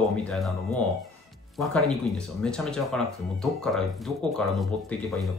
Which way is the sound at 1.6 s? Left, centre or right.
Centre.